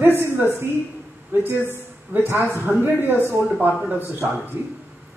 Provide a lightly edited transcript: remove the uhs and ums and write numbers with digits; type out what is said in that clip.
This university, which has 100 years old Department of Sociology,